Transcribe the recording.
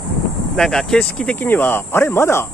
なんか景色的には、あれまだ。